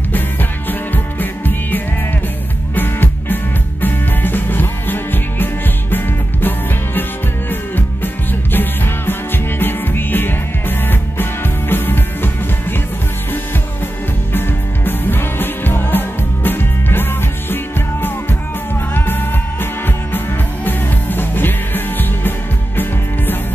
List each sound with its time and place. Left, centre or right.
0.1 s music: left
14.3 s music: left
18.9 s music: left